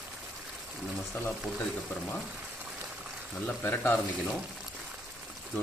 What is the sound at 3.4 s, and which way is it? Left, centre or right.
Speech, left.